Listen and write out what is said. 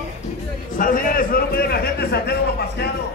Salud, señores, saludos para la gente de Santiago Papasquiaro.